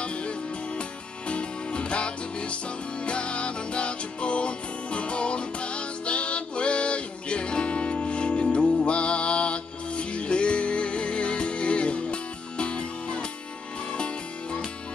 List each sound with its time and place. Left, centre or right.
0.0 s music: left